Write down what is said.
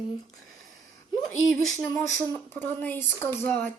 Ну і більш нема що про неї сказати.